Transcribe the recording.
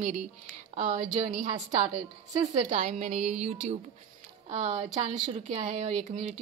मेरी journey has started. Since the time मैंने ये यूट्यूब चैनल शुरू किया है और ये कम्युनिटी।